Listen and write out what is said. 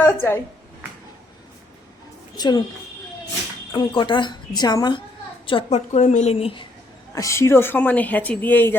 চাই। চলুন আমি কটা জামা চটপট করে মেলে নিই। আর শিরো সমানে হ্যাঁচি দিয়েই।